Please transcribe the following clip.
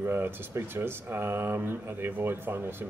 To speak to us at the Avoid Final.